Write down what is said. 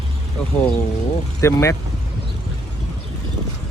โอ้โห เต็มแม็ก